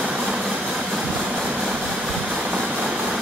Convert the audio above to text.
(no speech)